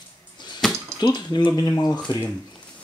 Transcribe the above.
Тут ни много ни мало хрен.